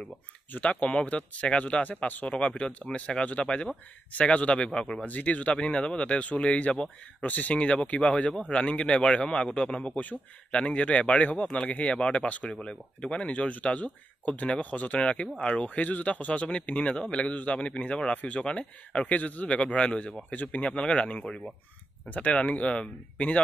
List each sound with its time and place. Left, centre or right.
0.6 s a man's voice: left
4.7 s speech: centre
5.0 s a man's voice: left
7.2 s a man's voice: left
13.3 s a man's voice: left